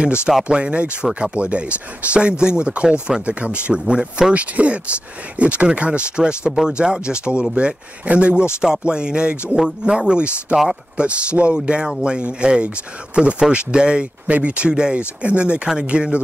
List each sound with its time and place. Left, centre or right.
0.0 s speech: right
3.8 s speech: centre